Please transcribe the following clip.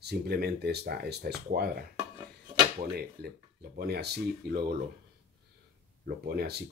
Simplemente esta escuadra lo pone así y luego lo pone así.